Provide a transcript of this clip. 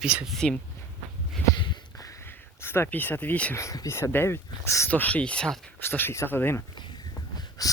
57, 158, 159, 160, 161.